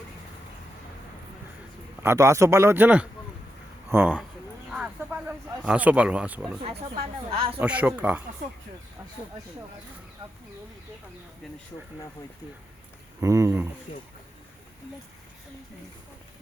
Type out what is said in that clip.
આ તો આસોપાલવ છે ને? હા, આસોપાલવ, આસોપાલવ, અશોકા. જેને શોક ના હોય તે. હમ.